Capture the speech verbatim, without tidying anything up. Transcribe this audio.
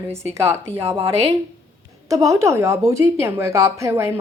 တွေဆီကသိရပါတယ်။တပေါက်တော်ရွာဘိုးကြီးပြန်ပွဲကဖဲဝိုင်း။